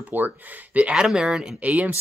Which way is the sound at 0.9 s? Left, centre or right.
Centre.